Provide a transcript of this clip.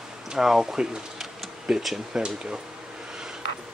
I'll quit your bitching. There we go.